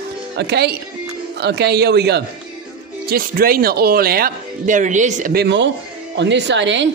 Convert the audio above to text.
Okay, here we go. Just drain the oil out. There it is, a bit more. On this side end.